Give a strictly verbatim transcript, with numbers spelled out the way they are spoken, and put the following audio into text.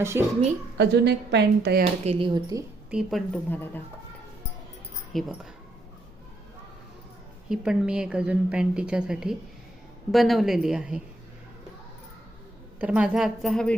अशीच मी अजून एक पॅन्ट तयार केली होती, ती पण तुम्हाला दाखवते. ही बघा, ही पण मी एक अजून पॅन्ट तिच्यासाठी बनवलेली आहे. तर माझा आजचा हा व्हिडिओ.